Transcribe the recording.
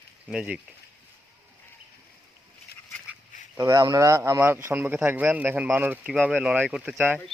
Magic. তবে আপনারা আমার সম্মুখে থাকবেন, দেখেন বানর কিভাবে লড়াই করতে চায়।